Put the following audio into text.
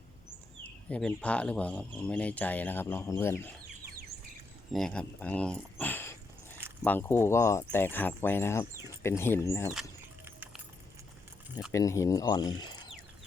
จะเป็นพระหรือเปล่าครับผมไม่แน่ใจนะครับเนาะเพื่อนๆเนี่ยครับ บางคู่ก็แตกหักไปนะครับ เป็นหินนะครับ จะเป็นหินอ่อน